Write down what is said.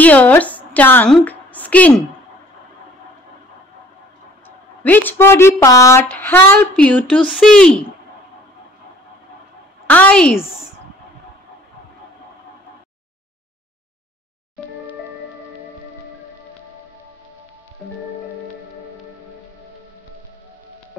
Ears, tongue, skin. Which body part help you to see? Eyes.